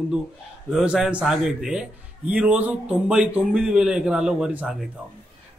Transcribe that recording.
ముందు వ్యవసాయం సాగైతే ఈరోజు 99,000 ఎకరాల్లో వరి సాగైతా ఉంది.